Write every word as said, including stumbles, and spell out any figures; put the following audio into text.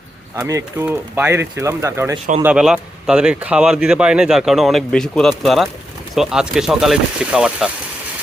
আমি একটু বাইরে ছিলাম, যার কারণে সন্ধ্যাবেলা তাদেরকে খাবার দিতে পারি না, যার কারণে অনেক বেশি ক্ষুধার্ত তারা। সো আজকে সকালে দিচ্ছি খাবারটা।